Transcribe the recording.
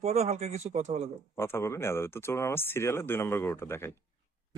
পরেও হালকা কিছু কথা বলা যাবে। কথা বলে নেওয়া যাবে। তো চলুন আমরা সিরিয়ালে 2 নম্বর গরুটা দেখাই।